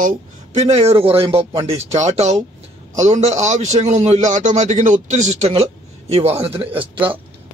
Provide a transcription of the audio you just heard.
ആവും. പിന്നെ എയർ കുറയുമ്പോൾ വണ്ടി സ്റ്റാർട്ടാവും. അതുകൊണ്ട് ആ വിഷയങ്ങളൊന്നുമില്ല. ഓട്ടോമാറ്റിക്കിന്റെ ഒത്തിരി സിസ്റ്റങ്ങൾ ഈ വാഹനത്തിന് എക്സ്ട്രാ.